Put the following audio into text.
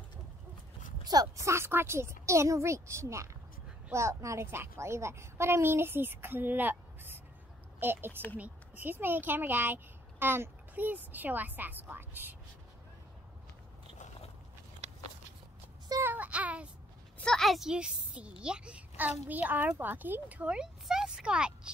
So Sasquatch is in reach now. Well, not exactly, but what I mean is he's close. Excuse me, camera guy. Please show us Sasquatch. So as you see, we are walking towards Sasquatch.